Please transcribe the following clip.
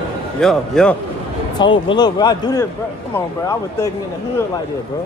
Yeah, yeah. Told, but look, bro, I do this, bro. Come on, bro. I was thugging in the hood like that, bro.